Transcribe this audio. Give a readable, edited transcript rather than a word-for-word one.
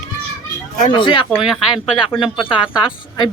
Ano? Kasi ako, nakain pala ako ng patatas. Ay,